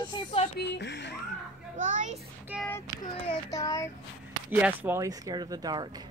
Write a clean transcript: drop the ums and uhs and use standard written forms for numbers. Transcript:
Okay, Fluffy. Wally's scared of the dark. Yes, Wally's scared of the dark.